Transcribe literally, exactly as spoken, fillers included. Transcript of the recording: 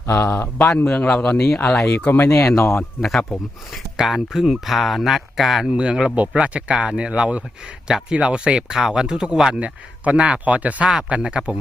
บ้านเมืองเราตอนนี้อะไรก็ไม่แน่นอนนะครับผมการพึ่งพานักการเมืองระบบราชการเนี่ยเราจากที่เราเสพข่าวกันทุกๆวันเนี่ยก็น่าพอจะทราบกันนะครับผม